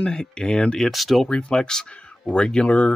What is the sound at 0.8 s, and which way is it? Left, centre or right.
Speech, centre.